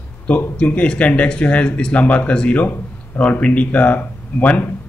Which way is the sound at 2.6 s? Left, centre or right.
Left.